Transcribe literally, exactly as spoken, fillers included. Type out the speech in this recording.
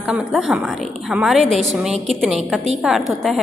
का मतलब हमारे, हमारे देश में कितने, कति का अर्थ होता है।